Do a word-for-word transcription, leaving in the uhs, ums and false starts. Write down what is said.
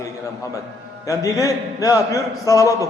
Muhammed. Yani dili ne yapıyor? Salavat.